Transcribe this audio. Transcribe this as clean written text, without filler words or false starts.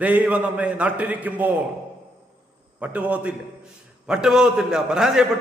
ദൈവം നമ്മെ നട്ടിരിക്കുമ്പോൾ പട്ടുപോകത്തില്ല, പട്ടുപോകത്തില്ല, പരാജയപ്പെട്ടു.